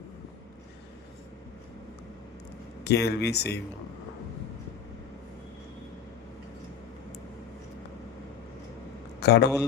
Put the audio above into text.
கேள்வி செய்வோம். கடவுள்.